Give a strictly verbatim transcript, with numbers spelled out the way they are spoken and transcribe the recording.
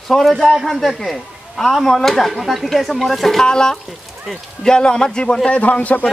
সরে যা এখান থেকে। আম হলো যা, কোথা থেকে এসে মরেছে খালা গেল, আমার জীবনটাই ধ্বংস করে।